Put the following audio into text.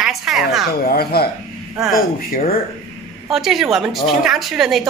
芽菜哈。豆芽菜，豆皮儿。哦，这是我们平常吃的那豆。